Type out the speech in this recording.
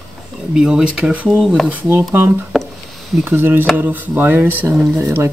Be always careful with the fuel pump because there is a lot of wires and like.